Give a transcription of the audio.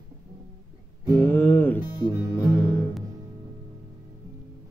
Percuma.